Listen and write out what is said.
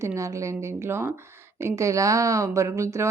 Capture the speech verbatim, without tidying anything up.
తిన్నారులేండి ఇంట్లో. ఇంకా ఇలా బొరుగుల.